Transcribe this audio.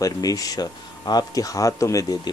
परमेश्वर आपके हाथों में दे दे।